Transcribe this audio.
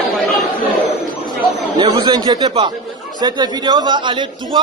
Ne vous inquiétez pas. Cette vidéo va aller droit.